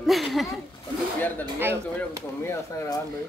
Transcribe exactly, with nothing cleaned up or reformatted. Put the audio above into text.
Cuando pierda el miedo, que miro que con miedo está grabando ahí.